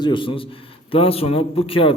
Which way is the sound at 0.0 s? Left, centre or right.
Centre.